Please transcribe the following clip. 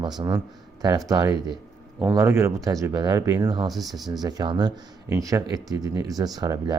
Tərəfdarı idi. Onlara görə bu təcrübələr beynin hansı hissəsinin zəkanı inkişaf etdirdiyini üzə çıxara bilərdi.